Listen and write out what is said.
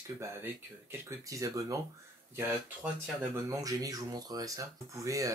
Que avec quelques petits abonnements, il y a 3 tiers d'abonnements que j'ai mis, je vous montrerai ça. Vous pouvez